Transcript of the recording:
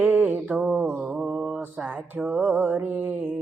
લીધો સાખ્યો રે.